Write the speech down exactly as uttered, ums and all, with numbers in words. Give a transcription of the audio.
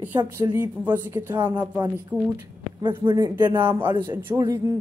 Ich hab sie lieb und was ich getan habe, war nicht gut. Ich möchte mir in der Namen alles entschuldigen.